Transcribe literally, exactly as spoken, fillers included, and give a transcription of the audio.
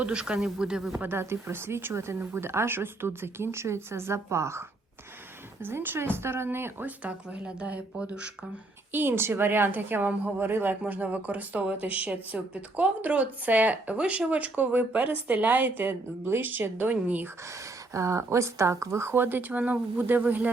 Подушка не буде випадати, просвічувати не буде, аж ось тут закінчується запах. З іншої сторони, ось так виглядає подушка. І інший варіант, як я вам говорила, як можна використовувати ще цю підковдру, це вишивочку ви перестеляєте ближче до ніг. Ось так виходить, воно буде виглядати.